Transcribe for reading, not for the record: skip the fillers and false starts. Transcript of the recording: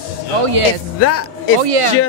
Oh, yes. If that is